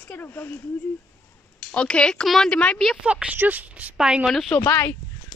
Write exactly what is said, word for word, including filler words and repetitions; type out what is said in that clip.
Scared of doggy doo doo. Okay, come on. There might be a fox just spying on us, so bye.